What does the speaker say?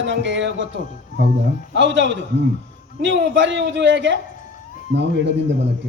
ನಂಗೆ ಗೊತ್ತುಂಟು. ಹೌದಾ? ಹೌದೌದು. ನೀವು ಬರೆಯುವುದು ಹೇಗೆ? ನಾವು ಎಡದಿಂದ ಬಲಕ್ಕೆ.